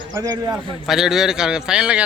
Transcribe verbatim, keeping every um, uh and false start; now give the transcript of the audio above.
పదిహేడు వేలు. పదిహేడు వేలు ఫైనల్గా.